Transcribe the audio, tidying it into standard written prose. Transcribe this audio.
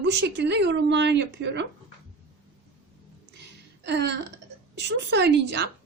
Bu şekilde yorumlar yapıyorum. Şunu söyleyeceğim.